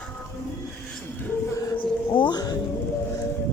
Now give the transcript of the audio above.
О.